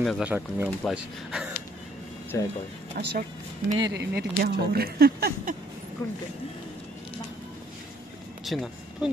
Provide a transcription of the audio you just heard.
Așa cum eu îmi place. Ce ai acolo? Așa, mere de aur. Scumpe. Cina.